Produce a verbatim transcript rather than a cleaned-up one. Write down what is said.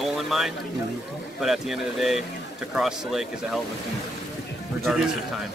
Goal in mind, mm-hmm. But at the end of the day, to cross the lake is a hell of a feat, regardless of time.